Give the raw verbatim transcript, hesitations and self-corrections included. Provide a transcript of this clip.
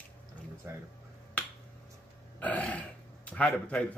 And potato. How the potato.